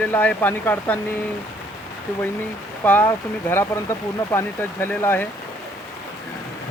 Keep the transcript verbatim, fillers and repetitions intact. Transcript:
आहे पाणी काढताना ते वहिनी. पहा तुम्ही, घरापर्यंत पूर्ण पाणी टच झालेलं आहे.